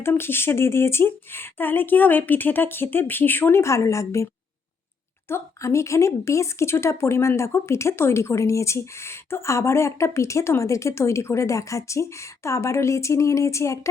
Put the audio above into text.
একদম খিসে দিয়ে দিয়েছি। তাহলে কী হবে, পিঠেটা খেতে ভীষণই ভালো লাগবে। তো আমি এখানে বেশ কিছুটা পরিমাণ দেখো পিঠে তৈরি করে নিয়েছি। তো আবারও একটা পিঠে তোমাদেরকে তৈরি করে দেখাচ্ছি। তো আবারও লেচি নিয়ে নিয়েছি একটা।